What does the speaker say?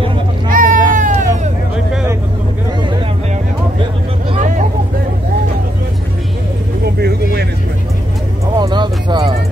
Who gonna win this one? I'm on the other side.